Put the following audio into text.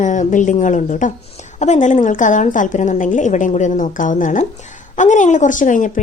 ബിൽഡിങ്ങുകളുണ്ട് കേട്ടോ. അപ്പോൾ എന്തായാലും നിങ്ങൾക്ക് അതാണ് താല്പര്യം എന്നുണ്ടെങ്കിൽ ഇവിടെയും കൂടി ഒന്ന് നോക്കാവുന്നതാണ്. അങ്ങനെ ഞങ്ങൾ കുറച്ച് കഴിഞ്ഞപ്പോഴേക്കും